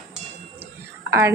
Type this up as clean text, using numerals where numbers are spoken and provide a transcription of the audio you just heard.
আর।